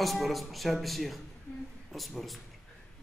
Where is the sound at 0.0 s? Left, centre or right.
Centre.